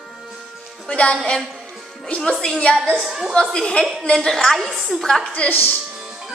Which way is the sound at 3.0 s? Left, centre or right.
Centre.